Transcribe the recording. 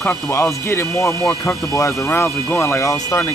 Comfortable. I was getting more and more comfortable as the rounds were going. Like, I was starting to